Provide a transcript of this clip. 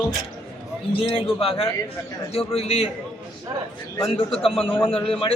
Engineering ವಿಭಾಗ, ಪ್ರತಿಯೊಬ್ಬರು ಇಲ್ಲಿ ಬಂದ್ಬಿಟ್ಟು ತಮ್ಮ ನೋವನ್ನು ಅರಿವು ಮಾಡಿ.